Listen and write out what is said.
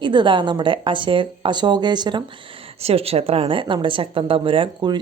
ഇതാ നമ്മുടെ അശോകേശ്വരം ശിവക്ഷേത്രമാണ്. നമ്മുടെ ശക്തൻ തമ്പുരാൻ.